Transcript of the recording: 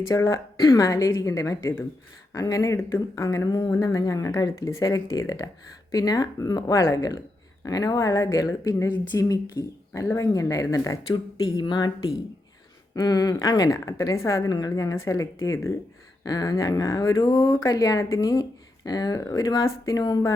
ുള്ള മാല ഇരിക്കണ്ടേ മറ്റേതും, അങ്ങനെ എടുത്തും അങ്ങനെ മൂന്നെണ്ണം ഞങ്ങൾ കഴുത്തിൽ സെലക്ട് ചെയ്തിട്ടാണ്. പിന്നെ വളകൾ, അങ്ങനെ വളകൾ, പിന്നെ ഒരു ജിമിക്കി നല്ല ഭംഗിയുണ്ടായിരുന്നു കേട്ടോ. ചുട്ടി മാട്ടി, അങ്ങനെ അത്രയും സാധനങ്ങൾ ഞങ്ങൾ സെലക്ട് ചെയ്ത് ഞങ്ങൾ ഒരു കല്യാണത്തിന് ഒരു മാസത്തിന് മുമ്പാണ്.